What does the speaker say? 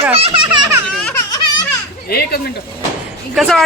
एकच मिनिट. कसं?